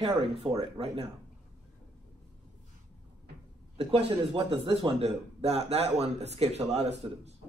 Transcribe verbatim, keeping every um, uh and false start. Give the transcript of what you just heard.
Preparing for it right now. The question is, what does this one do? That, that one escapes a lot of students.